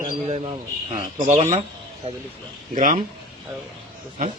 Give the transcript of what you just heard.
হ্যাঁ, তোমার বাবার নাম? গ্রাম? হ্যাঁ।